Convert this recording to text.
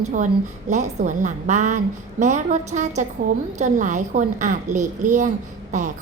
ชนและสวนหลังบ้าน แม้รสชาติจะขมจนหลายคนอาจหลีกเลี่ยง แต่